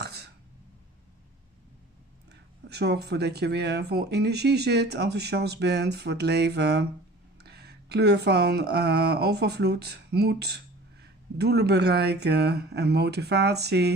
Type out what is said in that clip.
Zorg ervoor dat je weer vol energie zit, enthousiast bent voor het leven. Kleur van overvloed, moed, doelen bereiken en motivatie.